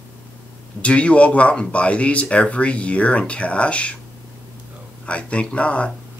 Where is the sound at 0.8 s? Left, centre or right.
Left.